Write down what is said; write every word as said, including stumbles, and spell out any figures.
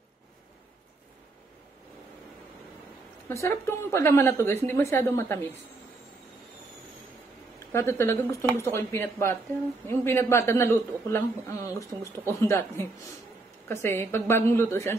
Masarap tong palaman na to guys, hindi masyadong matamis. Dati talaga gustong gusto ko yung peanut butter. Yung peanut butter na luto ko lang ang gustong gusto ko dati. Kasi pag bagong luto siya,